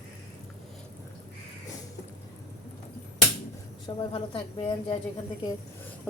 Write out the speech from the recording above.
সবাই ভালো থাকবেন, যা যেখান থেকে।